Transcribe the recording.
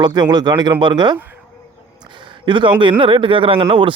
குளத்தையும் உங்களுக்கு காணிக்கிறேன் பாருங்கள். இதுக்கு அவங்க என்ன ரேட்டு கேட்குறாங்கன்னா ஒரு